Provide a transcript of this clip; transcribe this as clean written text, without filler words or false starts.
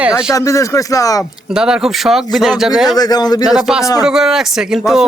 যাইতাম বিদেশ কইছিলাম। দাদার খুব শখ বিদেশ যাবে। বিদেশ যাইতাম, আমাদের বিদেশ তো দাদা পাসপোর্ট করে রাখছে কিন্তু।